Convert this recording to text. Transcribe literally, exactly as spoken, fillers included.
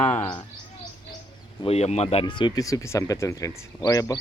ఓ అమ్మ, దాన్ని చూపి చూపి చంపేస్తుంది ఫ్రెండ్స్. ఓ అబ్బా.